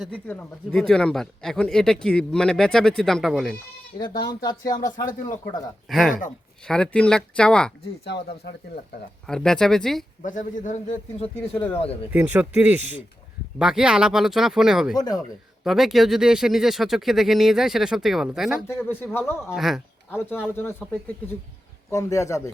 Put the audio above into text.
দ্বিতীয় নাম্বার। জি। দ্বিতীয় নাম্বার। এখন এটা কি মানে বেচা বেচি দামটা বলেন। এটার দাম চাচ্ছি আমরা 3.5 লক্ষ টাকা। চাওয়া দাম। 3.5 লাখ চাওয়া। জি, চাওয়া দাম 3.5 লাখ টাকা। আর বেচা বেচি? বেচাবেচি ধরেন যে 330 হলে দেওয়া যাবে। 330। জি। বাকি আলাপ আলোচনা ফোনে হবে। ফোনে হবে। তবে কেউ যদি এসে নিজের স্বচক্ষে দেখে নিয়ে যায় সেটা সব থেকে ভালো, তাই না? সব থেকে বেশি ভালো। আর আলোচনার সাপেক্ষে কিছু কম দেওয়া যাবে।